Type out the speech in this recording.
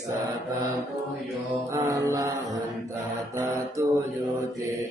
Kesadhātuyo arahantadhātuyo